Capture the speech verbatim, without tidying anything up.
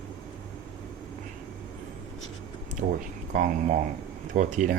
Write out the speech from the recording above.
โอ้ยกล้องมองโทษทีนะ